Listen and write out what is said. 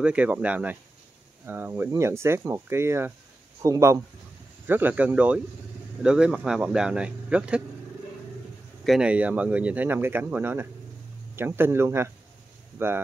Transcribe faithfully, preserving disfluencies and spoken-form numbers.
Với cây vọng đào này, à, Nguyễn nhận xét một cái khung bông rất là cân đối đối với mặt hoa vọng đào này, rất thích. Cây này mọi người nhìn thấy năm cái cánh của nó nè, trắng tinh luôn ha. Và.